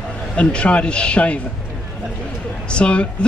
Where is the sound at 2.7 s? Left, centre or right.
Centre.